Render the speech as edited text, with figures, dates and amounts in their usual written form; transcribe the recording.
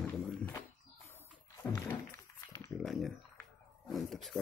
Teman-teman, tampilannya mantap sekali.